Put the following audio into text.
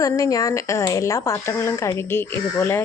തന്നെ ഞാൻ എല്ലാ പാത്രങ്ങളും കഴുകി ഇതുപോലെ.